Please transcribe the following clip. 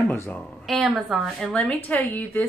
Amazon. And let me tell you, this